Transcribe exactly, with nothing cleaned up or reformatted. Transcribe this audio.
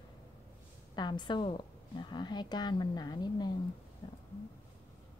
ตามโซ่นะคะให้ก้านมันหนานิดนึง